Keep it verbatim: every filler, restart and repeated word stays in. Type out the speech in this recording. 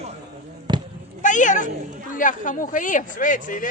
Та Ігор! Бляха, муха, Ігор! Швидше, Ілля.